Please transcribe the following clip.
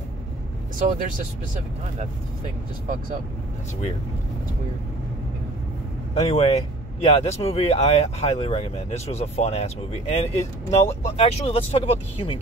So there's a specific time that thing just fucks up. That's weird. That's weird. Yeah. Anyway, yeah, this movie I highly recommend. This was a fun-ass movie. And it now, actually, let's talk about the human